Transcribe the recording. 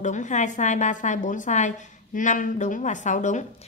Đúng, 2 sai, 3 sai, 4 sai, 5 đúng và 6 đúng.